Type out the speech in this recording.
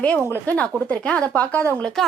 உங்களுக்கு நான் கொடுத்துருக்கேன். அதை பார்க்காதவங்களுக்கு.